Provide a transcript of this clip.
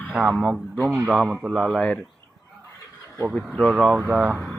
শাহ মখদুম রহমতুল্লাহ আলাইহির পবিত্র রওজা।